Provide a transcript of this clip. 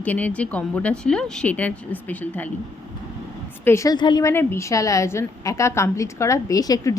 চিকেনের যে কম্বোটা ছিল সেটার স্পেশাল থালি। স্পেশাল থালি মানে বিশাল আয়োজন, একা কমপ্লিট করা বেশ একটু।